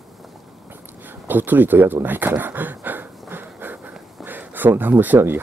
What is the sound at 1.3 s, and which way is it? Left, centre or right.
Speech, right.